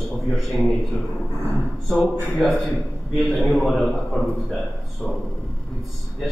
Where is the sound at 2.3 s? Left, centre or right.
Centre.